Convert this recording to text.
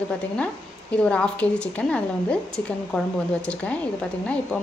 இது பார்த்திங்கன்னா இது ஒரு 1/2 kg chicken. அதில் வந்து சிக்கன் குழம்பு வந்து வச்சுருக்கேன். இது பார்த்திங்கன்னா இப்போ.